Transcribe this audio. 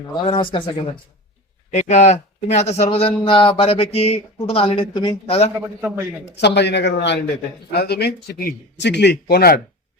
दादा नमस्कार सगळ्यांना. एक तुम्ही आता सर्वजण बऱ्यापैकी कुठून आलेले आहेत तुम्ही दादा? संभाजीनगरवरून आलेले होते. दादा तुम्ही? चिखली. चिखली, कोनाड.